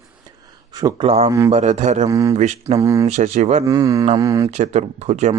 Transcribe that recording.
శుక్లాంబరధరం విష్ణుం శశివర్ణం చతుర్భుజం.